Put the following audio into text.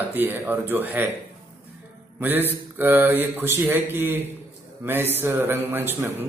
आती है और जो है, मुझे ये खुशी है कि मैं इस रंगमंच में हूँ।